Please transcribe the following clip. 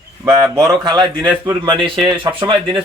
বা বড় খালায় দিনাজপুর, মানে সে সবসময় দিনাজপুর।